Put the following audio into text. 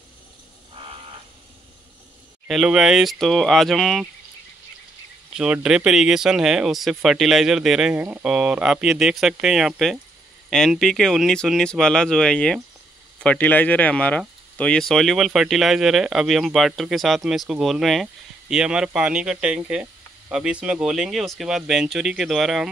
Hello guys, तो आज हम जो ड्रिप इरिगेशन है उससे फर्टिलाइज़र दे रहे हैं। और आप ये देख सकते हैं यहाँ पे NPK 19-19 वाला जो है ये फर्टिलाइज़र है हमारा। तो ये सॉल्यूबल फर्टिलाइज़र है। अभी हम वाटर के साथ में इसको घोल रहे हैं। ये हमारा पानी का टैंक है, अभी इसमें घोलेंगे, उसके बाद वेंचुरी के द्वारा हम।